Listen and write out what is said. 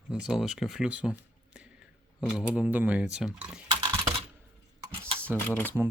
Залишки флюсу згодом домиються. Все, зараз.